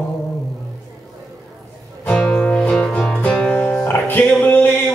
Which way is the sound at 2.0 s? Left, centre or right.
Centre.